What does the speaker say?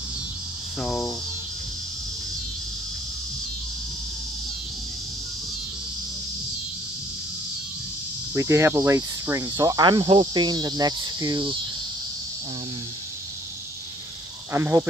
So we did have a late spring. So I'm hoping the next few, I'm hoping.